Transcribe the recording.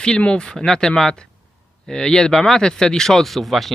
Filmów na temat yerba mate z serii shortsów właśnie.